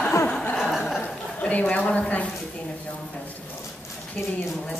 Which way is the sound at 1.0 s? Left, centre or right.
Left.